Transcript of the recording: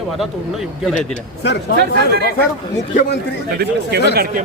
वादा तोडणं योग्य नाही. सर, सर, मुख्यमंत्री.